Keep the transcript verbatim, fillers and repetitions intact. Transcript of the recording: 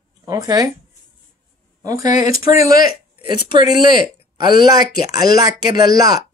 Okay. Okay, it's pretty lit. It's pretty lit. I like it. I like it a lot.